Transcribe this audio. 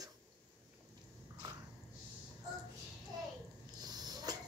Okay.